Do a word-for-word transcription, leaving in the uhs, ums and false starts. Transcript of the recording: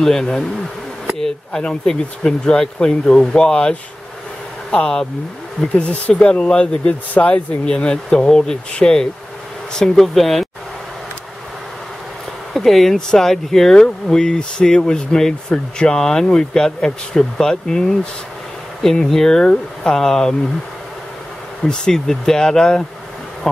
Linen. It, I don't think it's been dry cleaned or washed, um, because it's still got a lot of the good sizing in it to hold its shape. Single vent. Okay, inside here we see it was made for John. We've got extra buttons in here. Um, we see the data.